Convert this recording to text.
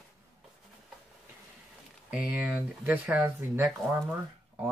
And this has the neck armor.